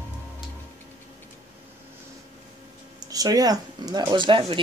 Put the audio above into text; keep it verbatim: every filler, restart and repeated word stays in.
So yeah, that was that video.